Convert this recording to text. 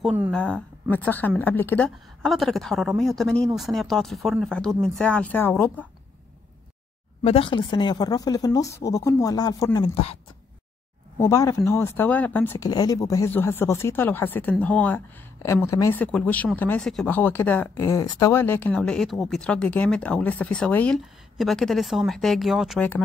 يكون متسخن من قبل كده على درجة حرارة 180، والصينية بتقعد في الفرن في حدود من ساعة لساعة وربع. بدخل الصينية في الرف اللي في النص وبكون مولعة الفرن من تحت، وبعرف ان هو استوى. بمسك القالب وبهزه هزة بسيطة، لو حسيت ان هو متماسك والوش متماسك يبقى هو كده استوى، لكن لو لقيته بيترج جامد أو لسه في سوائل يبقى كده لسه هو محتاج يقعد شوية كمان.